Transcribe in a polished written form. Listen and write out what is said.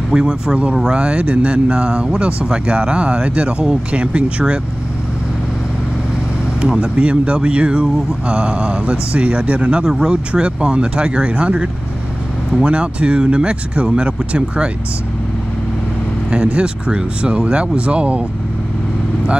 We went for a little ride, and then what else have I got? I did a whole camping trip on the BMW. Let's see, I did another road trip on the Tiger 800. Went out to New Mexico, met up with Tim Kreitz and his crew. So that was all.